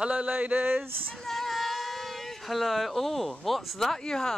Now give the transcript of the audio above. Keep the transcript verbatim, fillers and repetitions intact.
Hello, ladies. Hello. Hello. Oh, what's that you have?